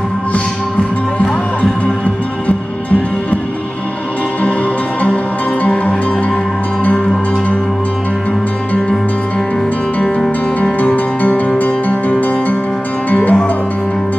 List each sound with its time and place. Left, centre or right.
2.4 s music: left
5.0 s music: left
11.2 s music: left